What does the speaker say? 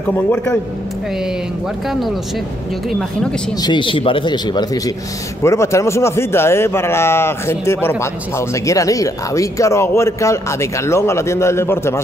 Como en Huércal? En Huércal no lo sé. Yo imagino que sí. Sí, parece que sí, parece que sí. Bueno, pues tenemos una cita, ¿eh? Para la gente, bueno, para donde quieran ir, a Vícaro, a Huércal, a Decathlon, a la tienda del deporte más.